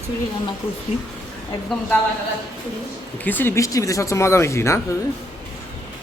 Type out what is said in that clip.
খিচুড়ি রান্না করছি, একদম গালা গালা খিচুড়ি। খিচুড়ি বৃষ্টির ভিতরে সবচেয়ে মজা বেশি না?